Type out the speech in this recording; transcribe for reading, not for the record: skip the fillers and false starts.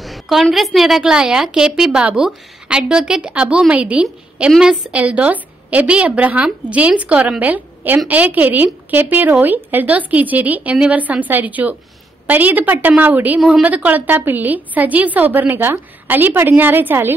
Congress നേതാക്കളായ KP Babu, advocate Abu Maideen, MS Eldhose, Aby Abraham, James Korampel, MA Kareem, KP Roy, Eldhose Keecheri എന്നിവർ സംസാരിച്ചു. പരീദ് പട്ടമാവുടി, മുഹമ്മദ് കൊളത്താപ്പിള്ളി, സജീവ് സൗപർണിക, അലി പടിഞ്ഞാറേചാലിൽ.